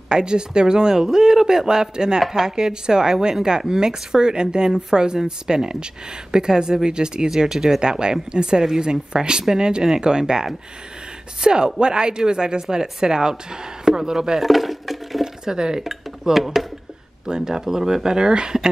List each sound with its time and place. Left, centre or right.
0.1 s speech: right
7.8 s speech: right
11.4 s speech: right
14.4 s a sound: centre
15.4 s speech: right
16.3 s speech: centre
17.3 s speech: centre